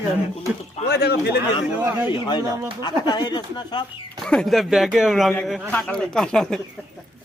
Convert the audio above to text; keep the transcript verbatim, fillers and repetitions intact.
ওই দেখো ফেলে দিয়েছে। হয় না, আটটা হয়ে গেছে না সব। ব্যাগে রঙ।